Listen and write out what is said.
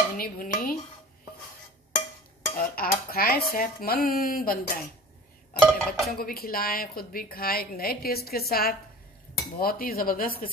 भुनी भुनी, और आप खाएं, सेहतमंद बन जाएं। अपने बच्चों को भी खिलाएं, खुद भी खाएं एक नए टेस्ट के साथ। बहुत ही ज़बरदस्त।